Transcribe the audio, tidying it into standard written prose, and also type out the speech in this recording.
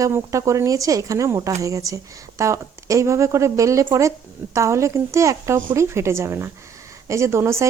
মুখটা করে নিয়েছে, এখানে মোটা হয়ে গেছে। তা এইভাবে করে বেললে পরে তাহলে কিন্তু একটাও পুরি ফেটে যাবে না। এই যে দোনো সাইড।